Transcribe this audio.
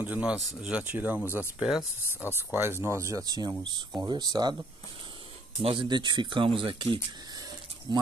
Onde nós já tiramos as peças, as quais nós já tínhamos conversado. Nós identificamos aqui uma